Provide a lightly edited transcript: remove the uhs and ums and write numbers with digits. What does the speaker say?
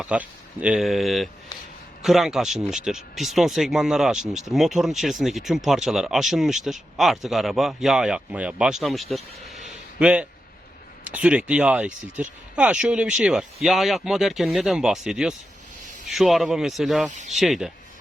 Yakar. Krank aşınmıştır. Piston segmanları aşınmıştır. Motorun içerisindeki tüm parçalar aşınmıştır. Artık araba yağ yakmaya başlamıştır. Ve sürekli yağ eksiltir. Ha, şöyle bir şey var. Yağ yakma derken neden bahsediyoruz? Şu araba mesela şeyde.